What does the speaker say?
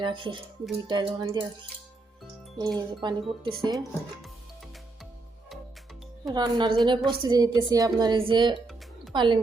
রাখি, দুইটা যখন দিয়ে রাখি। এই যে পানি পড়তেছে। রান্নার জন্য প্রস্তুতি নিতেছি। আপনার এই যে পালেং।